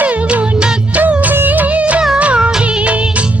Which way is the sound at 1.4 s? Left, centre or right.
Right.